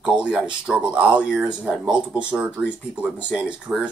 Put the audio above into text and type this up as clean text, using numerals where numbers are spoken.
Goalie that has struggled all years and had multiple surgeries. People have been saying his career is